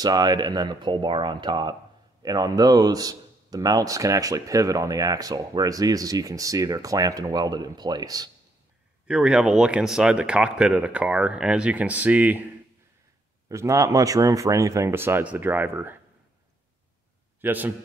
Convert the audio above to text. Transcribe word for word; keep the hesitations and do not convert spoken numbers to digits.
Side and then the pull bar on top. And on those, the mounts can actually pivot on the axle, whereas these, as you can see, they're clamped and welded in place. Here we have a look inside the cockpit of the car, and as you can see, there's not much room for anything besides the driver. You have some